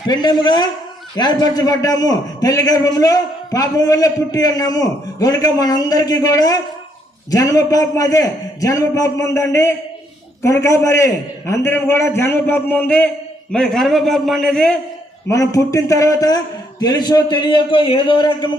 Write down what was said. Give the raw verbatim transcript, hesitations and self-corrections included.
పిండముగా ఏర్పరచబడ్డాము. తల్లి గర్భంలో పాపం వల్లే పుట్టి ఉన్నాము. కనుక మనందరికీ కూడా జన్మ పాపం, అదే జన్మ పాపం ఉందండి. కనుక మరి అందరం కూడా జన్మ పాపం ఉంది. మరి కర్మ పాపం అనేది మనం పుట్టిన తర్వాత తెలుసో తెలియకో ఏదో రకంగా.